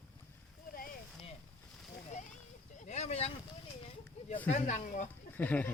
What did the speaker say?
ผู้ใด นี่ เนี่ยไม่ยัง เหยียบแท่นดังวะ